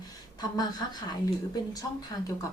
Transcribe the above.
ทำมาค้าขายหรือเป็นช่องทางเกี่ยวกับ